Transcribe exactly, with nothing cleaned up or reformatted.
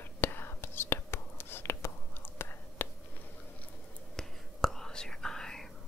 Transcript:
Tap, stipple, stipple a little bit. Close your eye.